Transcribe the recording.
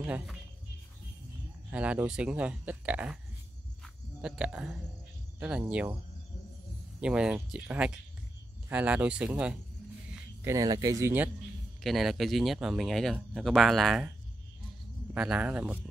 Thôi, hai lá đối xứng thôi, tất cả rất là nhiều, nhưng mà chỉ có hai lá đối xứng thôi. Cây này là cây duy nhất, cây này là cây duy nhất mà mình ấy được, nó có ba lá, ba lá là một.